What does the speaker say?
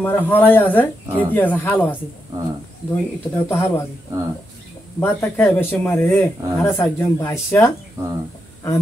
Mare hólai asé, kéti asé, hálo asé. Dui, itto to hálo asé. Bát ták háibar somot mare, añára sairjon bacca,